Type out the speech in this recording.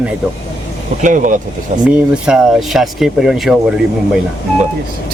नाही तो. कुठल्या विभागात होते शासन? मी शासकीय परिवहन सेवा, वरळी, मुंबईला. बरं.